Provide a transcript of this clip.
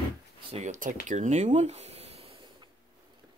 So you'll take your new one.